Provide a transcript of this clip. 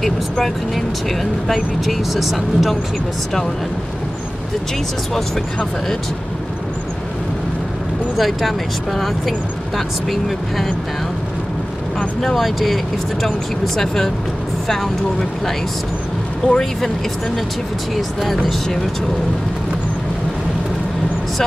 It was broken into and the baby Jesus and the donkey were stolen. The Jesus was recovered, although damaged, but I think that's been repaired now. I've no idea if the donkey was ever found or replaced, or even if the Nativity is there this year at all. So